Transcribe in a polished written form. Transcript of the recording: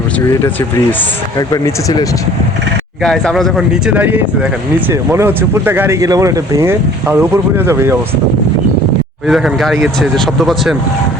এটা হচ্ছে ব্রিজ, একবার নিচে চলে এসেছি। গাইস, আমরা যখন নিচে দাঁড়িয়ে আছি, দেখেন নিচে মনে হচ্ছে উপরটা গাড়ি গেলে মনে হয় এটা ভেঙে আর উপর পড়ে যাবে, এই অবস্থা। ওই দেখেন গাড়ি গেছে, যে শব্দ পাচ্ছেন।